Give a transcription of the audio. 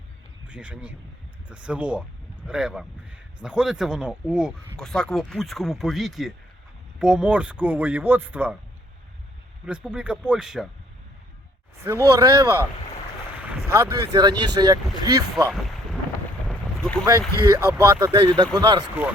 Точніше, ні, це село Рева. Знаходиться воно у Косаково-Пуцькому повіті Поморського воєводства, Республіка Польща. Село Рева згадується раніше як Ріффа в документі абата Девіда Конарського.